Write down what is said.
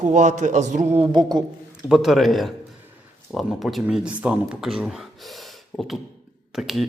Ховати, а з другого боку батарея. Ладно, потім її дістану, покажу. Отут такий.